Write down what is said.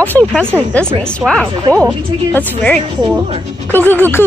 Golfing president business. Wow, cool. That's very cool. Cool, cool, cool, cool.